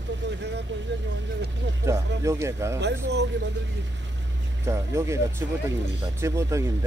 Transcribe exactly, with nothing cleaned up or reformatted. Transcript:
자, 여기가 자, 여기가 집어등입니다. 집어등인데.